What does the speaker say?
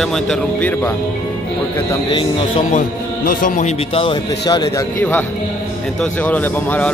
Queremos interrumpir, va, porque también no somos invitados especiales de aquí, va. Entonces solo les vamos a grabar.